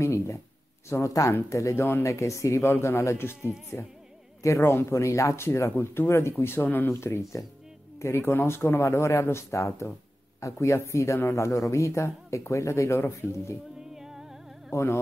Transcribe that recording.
Femminile. Sono tante le donne che si rivolgono alla giustizia, che rompono i lacci della cultura di cui sono nutrite, che riconoscono valore allo Stato, a cui affidano la loro vita e quella dei loro figli. Onore.